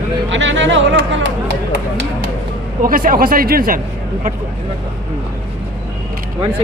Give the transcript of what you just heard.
ఒకసారి ఇచ్చింది సార్, పట్టుకో.